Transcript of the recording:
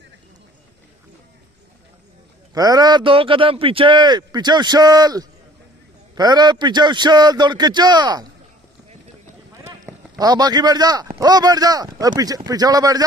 फिर दो कदम पीछे, पीछे उछल, फिर पीछे उछल, दौड़ के चल। हाँ बाकी बैठ जा, ओ बैठ जा, पीछे पीछे वाला बैठ जा।